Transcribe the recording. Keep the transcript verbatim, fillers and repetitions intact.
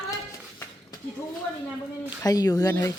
ไผอยู่เฮือนเฮ้ย